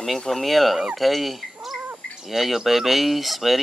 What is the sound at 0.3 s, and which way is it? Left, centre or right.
Speech, centre.